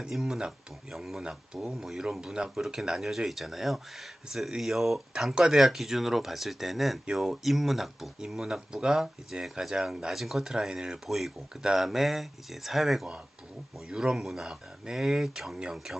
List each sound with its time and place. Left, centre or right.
0.0 s speech: centre